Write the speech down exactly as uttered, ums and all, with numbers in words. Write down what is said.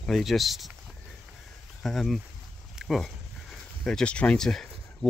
They just, um, well, they're just trying to